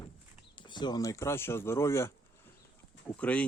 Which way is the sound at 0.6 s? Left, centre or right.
Centre.